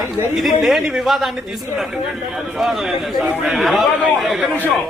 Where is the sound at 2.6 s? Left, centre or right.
Centre.